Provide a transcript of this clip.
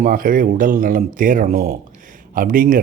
உடல் நலம் தேரணும் அப்படிங்கிற.